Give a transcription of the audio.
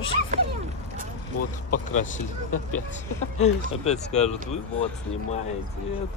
Вот, покрасили опять. Опять скажут, вы вот снимаете это.